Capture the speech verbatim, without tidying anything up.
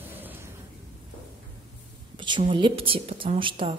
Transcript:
Почему лепти? Потому что